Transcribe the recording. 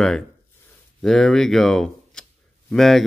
Right, there we go. Mag.